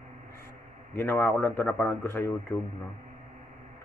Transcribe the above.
Ginawa ko lang to, napanood ko sa YouTube, no.